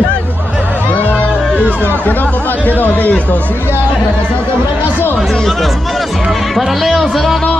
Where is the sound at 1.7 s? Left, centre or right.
Left.